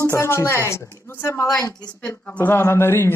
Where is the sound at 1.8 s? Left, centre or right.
Centre; by 3.1 s left.